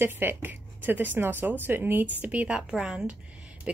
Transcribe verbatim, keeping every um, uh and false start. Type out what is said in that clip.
Specific to this nozzle, so it needs to be that brand.